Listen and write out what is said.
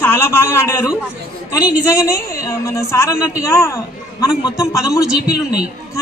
చాలా బాగా ఆడారు. కానీ నిజంగానే మన సార్ అన్నట్టుగా మనకు మొత్తం 13 జీపీలు ఉన్నాయి.